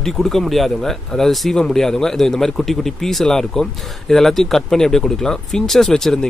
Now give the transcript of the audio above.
இப்படி கொடுக்க முடியாதவங்க, அதாவது சீவ முடியாதவங்க, இது இந்த மாதிரி குட்டி குட்டி பீஸ் எல்லாம் இருக்கும், இது எல்லாத்தையும் கட் பண்ணி அப்படியே கொடுக்கலாம். ஃபின்ச்சஸ் வச்சிருந்தீங்க.